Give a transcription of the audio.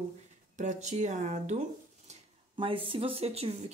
prateado. Mas se você